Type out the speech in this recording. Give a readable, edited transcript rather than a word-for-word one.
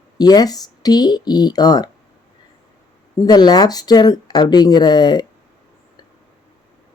STER. இந்த lobster அப்படிங்கிற.